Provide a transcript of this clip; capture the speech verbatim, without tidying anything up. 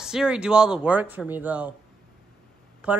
Siri do all the work for me, though. Put